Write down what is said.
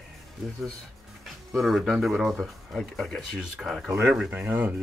This is a little redundant with all the, I guess you just kind of color everything, huh?